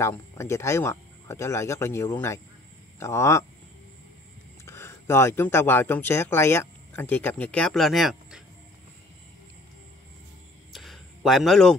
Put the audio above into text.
Đồng, anh chị thấy không ạ? Họ trả lời rất là nhiều luôn này. Đó. Rồi chúng ta vào trong CH Play á, anh chị cập nhật cái app lên ha. Và em nói luôn.